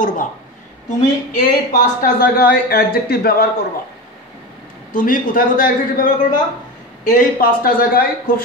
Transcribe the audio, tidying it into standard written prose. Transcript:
করবা। তুমি এই পাঁচটা জায়গায় অ্যাডজেক্টিভ ব্যবহার করবা। তুমি কোথায় কোথায় অ্যাডজেক্টিভ ব্যবহার করবা? এই পাঁচটা জায়গায় খুব।